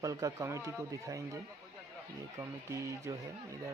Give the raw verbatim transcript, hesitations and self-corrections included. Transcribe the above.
का कमेटी को दिखाएंगे। ये कमेटी जो है इधर।